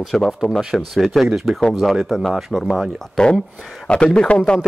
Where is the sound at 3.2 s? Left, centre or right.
Centre.